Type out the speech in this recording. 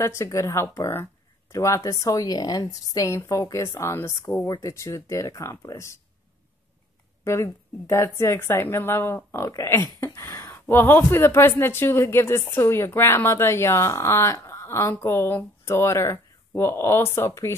Such a good helper throughout this whole year and staying focused on the schoolwork that you did accomplish. Really, that's your excitement level? Okay. Well, hopefully the person that you give this to, your grandmother, your aunt, uncle, daughter, will also appreciate.